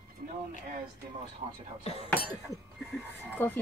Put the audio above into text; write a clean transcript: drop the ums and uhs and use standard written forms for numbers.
Known as the most haunted hotel in America. Coffee.